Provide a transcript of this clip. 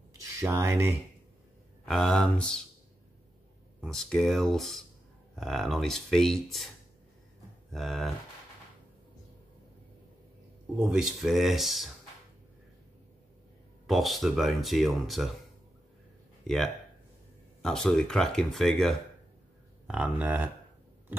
Shiny arms on scales and on his feet. Love his face. Boss the Bounty Hunter. Yeah, absolutely cracking figure. And